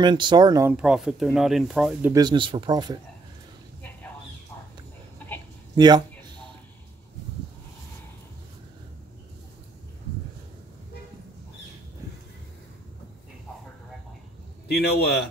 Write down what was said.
Governments are nonprofit. They're not in the business for profit. Okay. Yeah. Do you know